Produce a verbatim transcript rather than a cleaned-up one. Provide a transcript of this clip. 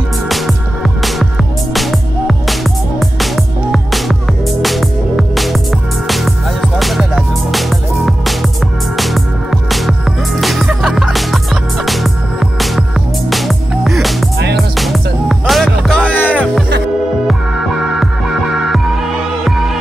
आज स्पोन्सर ले, आज स्पॉन्सर ले। आयो स्पोन्सर। अरे।